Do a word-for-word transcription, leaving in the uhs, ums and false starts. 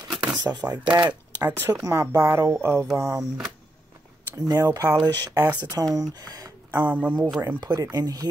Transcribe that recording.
and stuff like that. I took my bottle of um, nail polish acetone um, remover and put it in here.